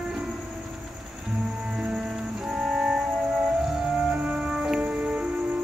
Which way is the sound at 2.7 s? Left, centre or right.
Centre.